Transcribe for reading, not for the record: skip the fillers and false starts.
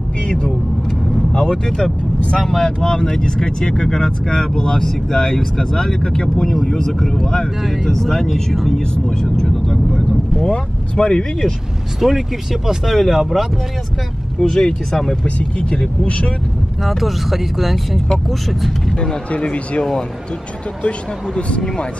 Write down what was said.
Пиду. А вот это самая главная дискотека городская была всегда. И сказали, как я понял, ее закрывают. Да, и это здание чуть ли не сносят. Что-то такое там. О, смотри, видишь? Столики все поставили обратно резко. Уже эти самые посетители кушают. Надо тоже сходить куда-нибудь что-нибудь покушать. На телевизион. Тут что-то точно будут снимать.